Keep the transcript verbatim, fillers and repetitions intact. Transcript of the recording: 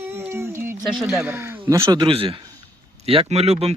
Це шедевр. Ну що, друзі, як ми любимо.